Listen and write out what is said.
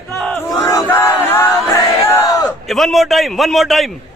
One more time, one more time.